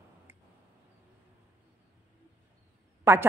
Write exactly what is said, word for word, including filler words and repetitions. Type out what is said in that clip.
Pacar.